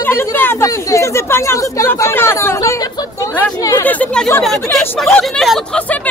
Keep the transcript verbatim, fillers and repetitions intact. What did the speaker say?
Dinheiro de venda. Isto é dizer, pagar os para casa. Porque isto é dinheiro de venda. Quem paga de venda?